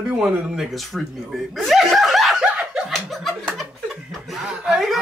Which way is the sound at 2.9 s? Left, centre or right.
Centre.